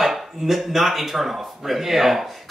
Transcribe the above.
not a turnoff, really, at all.